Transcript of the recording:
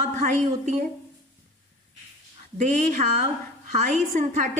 High होती हैं। They have high synthetic